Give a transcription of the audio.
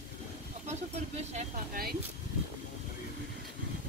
Oh, pas op voor de bus, hè, van Rijn.